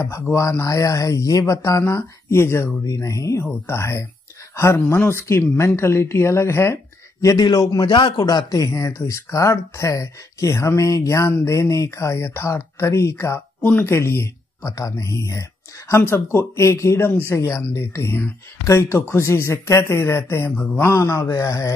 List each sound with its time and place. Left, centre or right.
0.0 s speech: left
3.4 s speech: left
7.3 s a man's voice: left
7.8 s a man's voice: left
8.5 s speech: left
13.6 s speech: left